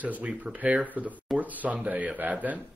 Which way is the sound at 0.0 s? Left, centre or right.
Right.